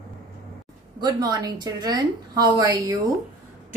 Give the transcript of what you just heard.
Good morning children. How are you?